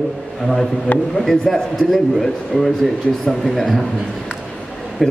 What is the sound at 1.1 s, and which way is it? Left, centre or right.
A man's voice, centre.